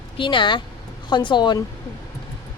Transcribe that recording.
พี่นะ คอนโซล